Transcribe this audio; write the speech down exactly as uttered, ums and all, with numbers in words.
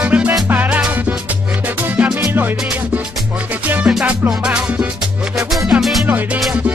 Hombre preparado, que te busca Camilo hoy día, porque siempre está plomado. Porque busca Camilo hoy día.